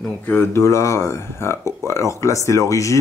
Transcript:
Donc de là, alors que là c'était l'origine.